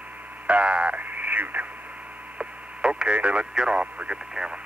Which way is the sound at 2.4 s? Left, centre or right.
Centre.